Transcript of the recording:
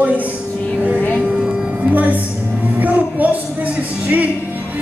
Mas eu não posso desistir.